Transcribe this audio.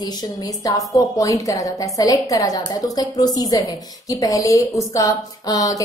में स्टाफ को अपॉइंट करा जाता है, सेलेक्ट करा जाता है, तो उसका एक प्रोसीजर है कि पहले उसका क्या